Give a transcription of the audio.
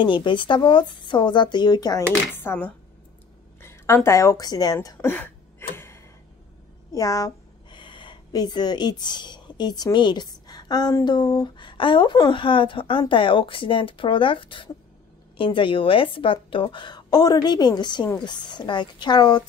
Many vegetables so that you can eat some antioxidant. Yeah, with each meals. And I often heard antioxidant product in the US, but all living things like carrots.